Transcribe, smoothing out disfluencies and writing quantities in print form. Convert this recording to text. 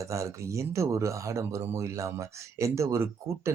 தான் இருக்கும். எந்த ஒரு ஆடம்பரமும் இல்லாம, எந்த ஒரு கூட்ட.